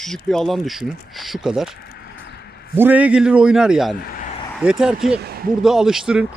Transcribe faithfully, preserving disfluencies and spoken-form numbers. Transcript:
Küçücük bir alan düşünün. Şu kadar. Buraya gelir oynar yani. Yeter ki burada alıştırın.